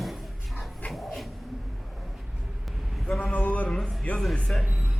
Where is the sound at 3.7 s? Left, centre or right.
Centre.